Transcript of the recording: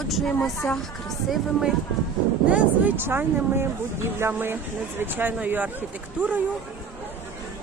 Насолоджуємося красивими, незвичайними будівлями, незвичайною архітектурою.